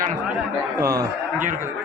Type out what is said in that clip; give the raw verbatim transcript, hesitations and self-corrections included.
ஆ. இங்கே இருக்குது.